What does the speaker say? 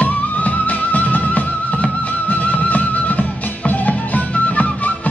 (no speech)